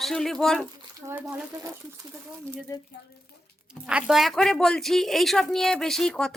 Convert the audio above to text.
শিউলি বল। সবাই ভালো থেকো, সুস্থ থেকো, নিজেদের খেয়াল রেখো। আর দয়া করে বলছি, এইসব নিয়ে বেশি কথা।